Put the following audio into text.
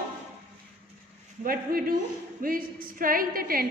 What we do, we strike the 10.